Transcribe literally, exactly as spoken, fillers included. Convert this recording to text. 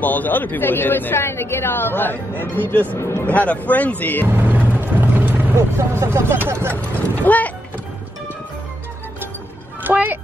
Balls that other people hit So he was in there. Trying to get all of them. Right, and he just had a frenzy. Oh, stop, stop, stop, stop, stop, stop. What? Why?